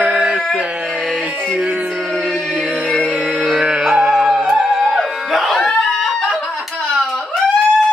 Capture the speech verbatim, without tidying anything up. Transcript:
Birthday to you. No!